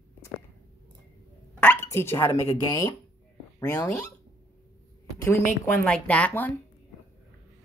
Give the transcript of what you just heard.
I can teach you how to make a game. Really? Can we make one like that one?